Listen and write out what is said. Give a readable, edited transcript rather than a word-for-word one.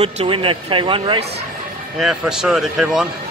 Good to win the K1 race? Yeah, for sure, the K1.